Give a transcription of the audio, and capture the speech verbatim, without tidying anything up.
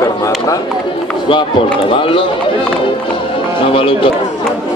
Fermata, guappo il cavallo, una valuta.